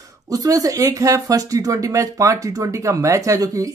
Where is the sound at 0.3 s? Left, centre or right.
Right.